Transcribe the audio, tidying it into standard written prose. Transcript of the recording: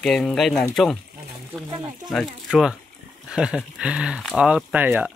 Kees nqaij nas ntsooj, nas tsuag. Ob tais yom.